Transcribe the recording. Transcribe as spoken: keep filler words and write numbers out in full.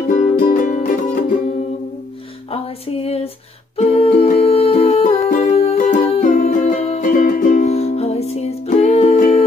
All I see is blue. All I see is blue.